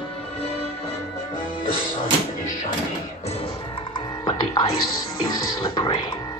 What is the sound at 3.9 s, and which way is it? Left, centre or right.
Music, centre.